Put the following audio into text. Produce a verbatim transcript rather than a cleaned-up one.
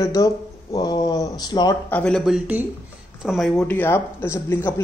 The uh, slot availability from I O T app. There's a blink up.